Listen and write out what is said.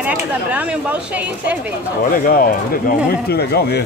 Caneca da Brahma e um baú cheio de cerveja. Ó, legal, legal, muito legal mesmo.